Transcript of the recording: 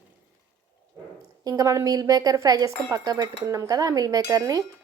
ఇంకా మనం meal maker fry చేసుకుని పక్క పెట్టుకున్నాం కదా, ఆ మీల్ మేకర్ని.